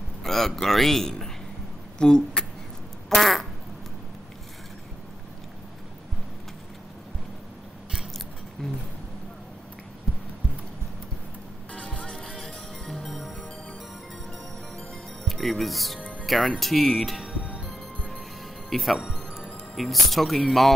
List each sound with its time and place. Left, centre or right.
0.2 s a man's voice: centre
3.2 s speech: centre
11.7 s music: left
12.4 s music: centre
15.2 s music: centre
16.0 s music: centre
16.3 s speech: centre
17.2 s music: centre
18.7 s speech: centre